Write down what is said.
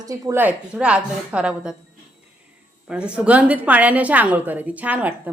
जी फुलं आहेत ती थोडी आतमध्ये खराब होतात, पण असं सुगंधित पाण्याने अशी आंघोळ करायची, छान वाटतं.